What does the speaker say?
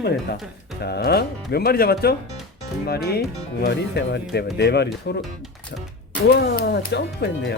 했다. 자, 몇 마리 잡았죠? 한 마리, 두 마리, 세 마리, 네 마리, 네 마리 서로. 자, 우와, 점프했네요.